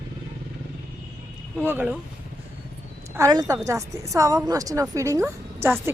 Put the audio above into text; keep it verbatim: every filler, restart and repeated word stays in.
ಹೂವುಗಳು ಅರಳ್ತವೆ ಜಾಸ್ತಿ. ಸೊ ಆವಾಗೂ ಅಷ್ಟೇ ನಾವು ಫೀಡಿಂಗು ಜಾಸ್ತಿ.